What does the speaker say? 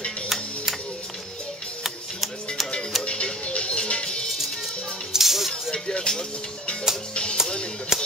So use the best color without burning the product. Because the idea is not burning the product.